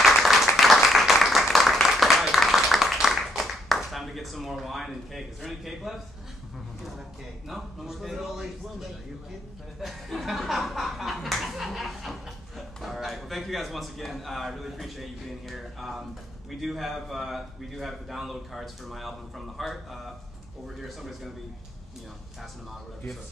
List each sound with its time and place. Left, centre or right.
0.0 s applause: centre
7.4 s a man's voice: centre
9.8 s a man's voice: centre